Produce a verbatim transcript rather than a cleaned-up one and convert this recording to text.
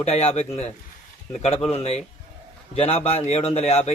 నూట యాభై కడపలు ఉన్నాయి. జనాభా ఏడు వందల యాభై.